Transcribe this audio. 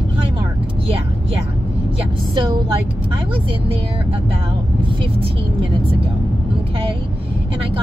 Hi, Mark. Yeah. So, like, I was in there about 15 minutes ago, okay? And I got